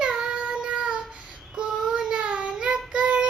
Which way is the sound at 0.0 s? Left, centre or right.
Centre.